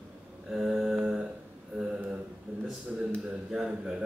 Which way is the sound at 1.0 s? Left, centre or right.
Centre.